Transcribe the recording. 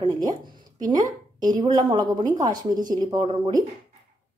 പിന്നെ എരിവുള്ള മുളക് പൊടിയും കാശ്മീരി ചില്ലി പൗഡറും കൂടി.